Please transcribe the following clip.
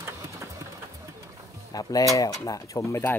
ดับแล้วนะชมไม่ได้